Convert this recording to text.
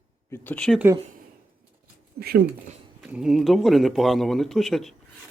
Підточити. В общем, доволі непогано вони точать.